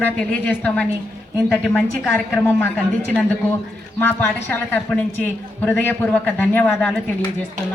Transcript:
తెలియజేస్తామని ఇంతటి మంచి కార్యక్రమం మాకు అందించినందుకు మా పాఠశాల తరపు నుంచి హృదయపూర్వక ధన్యవాదాలు తెలియజేస్తున్నాం.